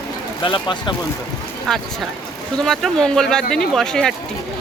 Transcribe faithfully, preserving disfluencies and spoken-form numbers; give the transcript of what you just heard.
বেলা পাঁচটা পর্যন্ত। আচ্ছা, শুধুমাত্র মঙ্গলবার দিনই বসে হাটটি।